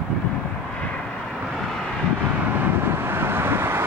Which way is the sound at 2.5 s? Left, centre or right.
Right.